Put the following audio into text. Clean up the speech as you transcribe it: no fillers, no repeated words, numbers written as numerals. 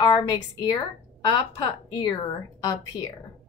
R makes ear, up, ear, appear.